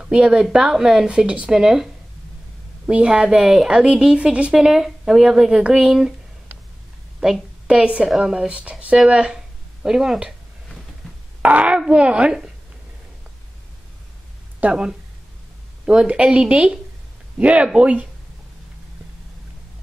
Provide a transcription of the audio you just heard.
We have a Batman fidget spinner. We have a LED fidget spinner, and we have like a green, like dice set almost. So, what do you want? I want that one. You want the LED? Yeah, boy.